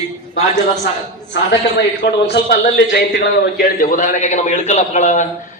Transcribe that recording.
ರಾಜ್ಯದ ಸಾಧಕರನ್ನ ಇಟ್ಕೊಂಡು ಒಂದ್ ಸ್ವಲ್ಪ ಅಲ್ಲಲ್ಲಿ ಜಯಂತಿಗಳನ್ನ ನಾವು ಕೇಳಿದ್ದೇವೆ. ಉದಾಹರಣೆಗೆ ನಮ್ಮ ಇಳಕಲ್ ಹಬ್ಬಗಳ.